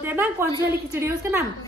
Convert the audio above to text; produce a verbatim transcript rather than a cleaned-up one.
है ना, कौन सी वाली खिचड़ी है उसका नाम?